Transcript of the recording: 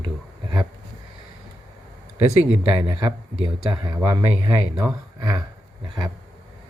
ดูนะครับ และสิ่งอื่นใดนะครับ เดี๋ยวจะหาว่าไม่ให้เนาะ นะครับ